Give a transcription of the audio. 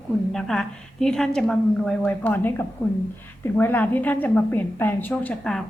คุณนะคะ ที่ท่านจะมาอำนวยอวยพรให้กับคุณ ถึงเวลาที่ท่านจะมาเปลี่ยนแปลงโชคชะตา